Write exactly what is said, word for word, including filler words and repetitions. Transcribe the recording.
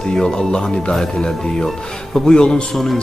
Yol, Allahın hidayət elədiyi yol. Və bu yolun sonu.